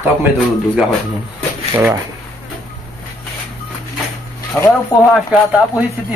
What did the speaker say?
Tá com medo dos garrotes, não. Vai lá. Agora o povo acha que já tá aborrecido.